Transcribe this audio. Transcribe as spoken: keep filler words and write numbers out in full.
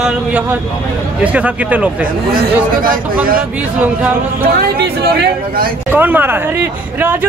यहाँ इसके साथ कितने लोग थे? इसके साथ तो पंद्रह बीस लोग थे। हम लोग बीस लोग। कौन मारा है? राजू।